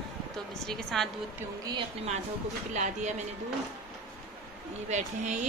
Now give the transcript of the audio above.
तो मिश्री के साथ दूध पीऊँगी। अपने माधव को भी पिला दिया मैंने दूध। ये बैठे हैं ये।